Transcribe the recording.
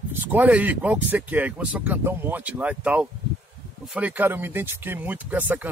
Escolhe aí, qual que você quer. E começou a cantar um monte lá e tal. Eu falei, cara, eu me identifiquei muito com essa canção.